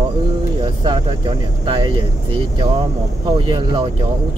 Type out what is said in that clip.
Ư giờ xa cho niệm tay giờ chỉ cho một phao giờ lo cho u.